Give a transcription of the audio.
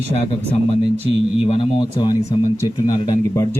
శాఖకు సంబంధించి ఈ వన మహోత్సవానికి సంబంధించి చెట్లు నాటడానికి బడ్జెట్.